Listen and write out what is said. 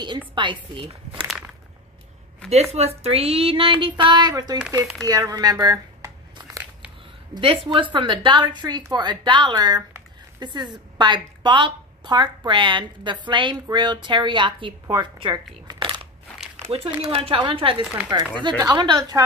And spicy. This was $3.95 or $3.50, I don't remember. This was from the Dollar Tree for $1. This is by Ballpark Brand, the Flame Grilled Teriyaki Pork Jerky. Which one you want to try? I want to try this one first. I want to try.